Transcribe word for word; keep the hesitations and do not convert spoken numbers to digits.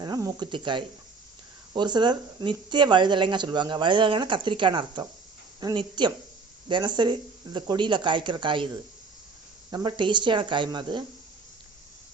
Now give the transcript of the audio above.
அதனால் மூக்குத்தி காய். ஒரு சிலர் நித்திய வழுதலைங்க சொல்லுவாங்க. வழுதலைன்னா கத்திரிக்காய்னு அர்த்தம். நித்தியம் தினசரி இந்த கொடியில் காய்க்கிற காய் இது. ரொம்ப டேஸ்டியான காய்மா அது.